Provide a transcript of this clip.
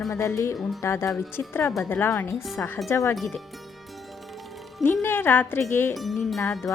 ಚರ್ಮದಲ್ಲಿ ಉಂಟಾದ ವಿಚಿತ್ರ ಬದಲಾವಣೆ ಸಹಜವಾಗಿದೆ. ನಿನ್ನೆ ರಾತ್ರಿಗೆ ನಿನ್ನ.